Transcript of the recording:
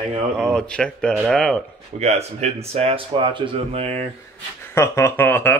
Hang out. Oh, check that out. We got some hidden Sasquatches in there.